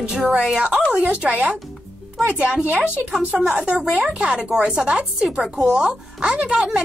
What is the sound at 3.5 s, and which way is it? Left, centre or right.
A woman's voice, right.